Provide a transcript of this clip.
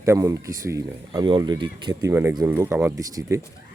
তেমন কিছুই নয়। আমি অলরেডি খ্যাতিমান একজন লোক আমার দৃষ্টিতে।